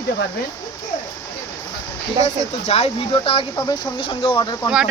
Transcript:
নিতে পারবেন, ঠিক আছে? তো যাই ভিডিওটা আগে পাবেন, সঙ্গে সঙ্গে অর্ডার কনফার্ম।